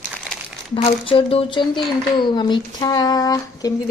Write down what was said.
Voucher ଦଉଛନ୍ତି, କିନ୍ତୁ ମିଠା କେମିତି।